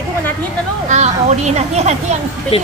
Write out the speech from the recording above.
ทุกวันอาทิตย์นะลูก โอ้ดีนะเนี่ยเที่ยง